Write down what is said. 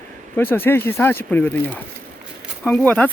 벌써 3시 40분이거든요. 황구가